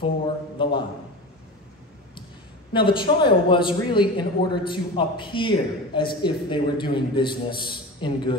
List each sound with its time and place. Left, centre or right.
0.6 s speech: centre
2.7 s speech: centre